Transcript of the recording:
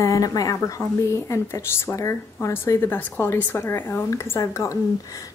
And my Abercrombie and Fitch sweater. Honestly, the best quality sweater I own because I've gotten